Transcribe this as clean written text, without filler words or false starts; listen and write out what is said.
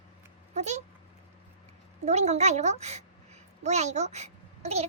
뭐지? 노린 건가 이거? 뭐야 이거? 어떻게 이렇게.